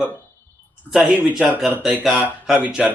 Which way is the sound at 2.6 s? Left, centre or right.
Centre.